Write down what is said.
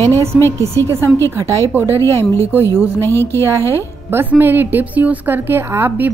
मैंने इसमें किसी किस्म की खटाई पाउडर या इमली को यूज़ नहीं किया है। बस मेरी टिप्स यूज़ करके आप भी।